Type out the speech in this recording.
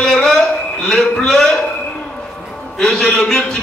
Le blé et je le multiplierai.